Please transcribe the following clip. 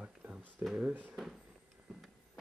Back downstairs.